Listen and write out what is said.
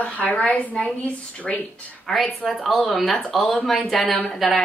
High-rise 90s straight. All right, so that's all of them. That's all of my denim that I